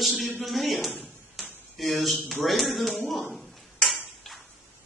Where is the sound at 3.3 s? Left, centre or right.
Centre.